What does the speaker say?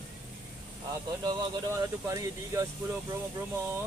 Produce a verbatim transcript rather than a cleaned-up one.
Ah, kondom, kondom satu empat ringgit, tiga sepuluh, promo-promo.